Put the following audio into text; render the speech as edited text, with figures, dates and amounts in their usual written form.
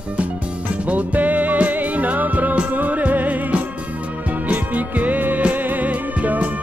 Voltei, não procurei e fiquei tão.